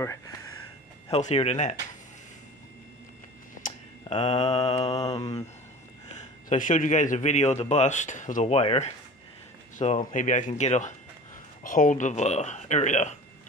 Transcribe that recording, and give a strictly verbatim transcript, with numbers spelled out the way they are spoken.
Healthier than that. Um, so I showed you guys a video of the bust of the wire. So maybe I can get a hold of a area.